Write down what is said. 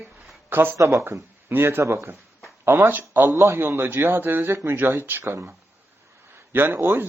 Kasta bakın, niyete bakın. Amaç Allah yolunda cihat edecek mücahit çıkarmak. Yani o yüzden.